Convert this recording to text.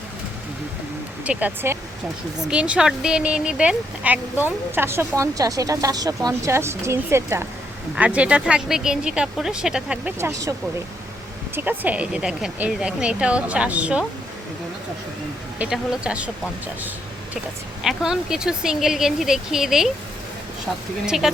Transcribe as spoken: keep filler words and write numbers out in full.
ঠিক আছে, স্ক্রিনশট দিয়ে নিয়ে নেবেন। একদম চারশো পঞ্চাশ, এটা চারশো পঞ্চাশ জিন্সেরটা। আর যেটা থাকবে গেঞ্জি কাপড়ের সেটা থাকবে চারশো করে। ঠিক আছে, এই যে দেখেন, এই যে দেখেন, এটাও চারশো, এটা হলো চারশো পঞ্চাশ। ঠিক আছে, এখন কিছু সিঙ্গেল গেঞ্জি দেখিয়ে দেই। সাত থেকে। ঠিক আছে।